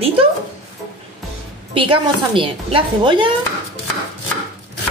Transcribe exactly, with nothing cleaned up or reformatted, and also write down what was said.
Picamos también la cebolla.